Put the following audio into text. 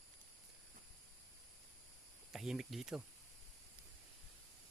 Tahimik dito.